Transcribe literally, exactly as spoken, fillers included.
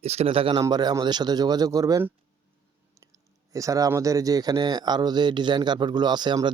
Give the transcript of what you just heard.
স্ক্রিনে থাকা নাম্বারে আমাদের সাথে যোগাযোগ করবেন। এছাড়া আমাদের যে এখানে আরও যে ডিজাইন কার্পেটগুলো আছে আমরা।